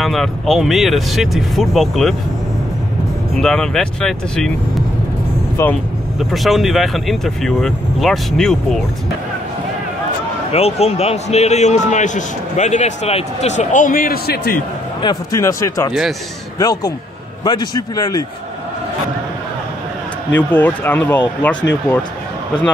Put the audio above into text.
Naar Almere City Voetbalclub om daar een wedstrijd te zien van de persoon die wij gaan interviewen, Lars Nieuwpoort. Welkom dames en heren, jongens en meisjes, bij de wedstrijd tussen Almere City en Fortuna Sittard. Yes. Welkom bij de Jupiler League. Nieuwpoort aan de bal, Lars Nieuwpoort met een